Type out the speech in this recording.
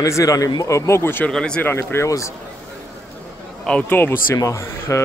Mogući organizirani prijevoz autobusima.